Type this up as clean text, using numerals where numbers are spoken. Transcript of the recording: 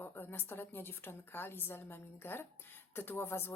Nastoletnia dziewczynka Liesel Meminger, tytułowa.